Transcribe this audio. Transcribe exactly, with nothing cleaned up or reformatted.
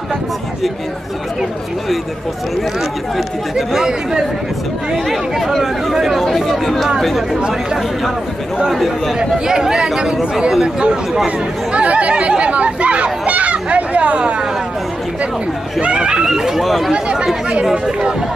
Insidie che si nascondono sulla rete possono avere degli effetti deterrenti, possiamo vedere i fenomeni della pedopornografia, i fenomeni dell'accaparramento del giovane per indurlo atti impuri, diciamo atti sessuali, e quindi.